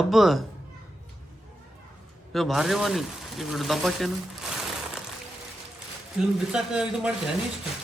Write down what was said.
ದಬ್ಬ ಅಯ್ಯೋ ಭಾರಿ ನೀ ಇಷ್ಟು ದಬ್ಬಕ್ಕೇನು? ಇದನ್ನ ಬಿಚ್ಚಾಕ ಇದು ಮಾಡ್ತೀಯ ನೀ ಇಷ್ಟು?